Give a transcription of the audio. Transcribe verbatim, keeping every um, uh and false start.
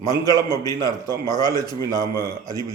மங்களம் அப்படின்னு அர்த்தம். மகாலட்சுமி நாம அதிபதி.